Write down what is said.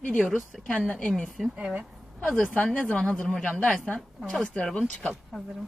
Biliyoruz. Kendinden eminsin. Evet. Hazırsan, ne zaman hazırım hocam dersen Tamam. Çalıştır arabanı, çıkalım. Hazırım.